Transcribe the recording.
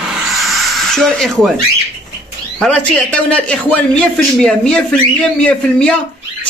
شو الاخوان، راه تيعطيونا الاخوان 100% 100% 100%.